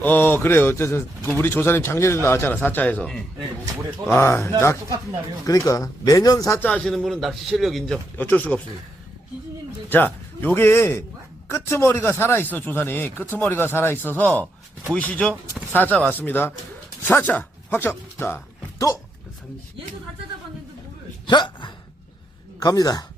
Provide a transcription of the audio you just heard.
그래요. 어쨌든 그 우리 조사님 작년에도 나왔잖아, 사자에서. 네, 올해 또 아, 똑같은 날이요. 그러니까 매년 사자 하시는 분은 낚시 실력 인정. 어쩔 수가 없습니다. 자, 요게 끄트머리가 살아있어, 조사님. 끄트머리가 살아있어서 보이시죠? 사자 맞습니다. 사자 확정. 자, 또. 얘도 다 찾아봤는데 뭘. 자, 갑니다.